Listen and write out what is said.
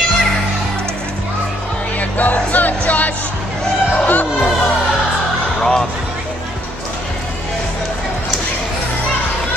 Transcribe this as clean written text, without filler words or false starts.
There you go. Come on, Josh. Rob.